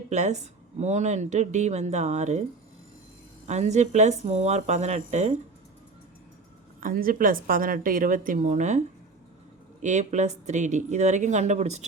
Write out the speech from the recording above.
Plus 3 into D வந்து 6. 5 plus Muar 18. 5 plus 18 23. A plus 3d. இது வரைக்கும் கண்டுபிடிச்சிட்டு.